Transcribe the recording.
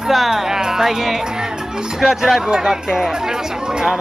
さん、最近スクラッチライフを買って。買いました。